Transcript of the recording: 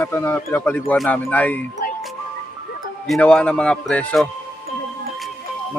Ito na pinapaliguan namin ay ginawa ng mga preso.